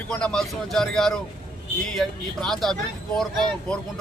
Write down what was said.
కొండ మధుసూదనాచారి గారు ఈ ప్రాంత అభివృద్ధి కోరుకుంటున్నారు.